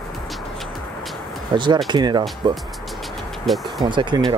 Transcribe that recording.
I just gotta clean it off, but look, once I clean it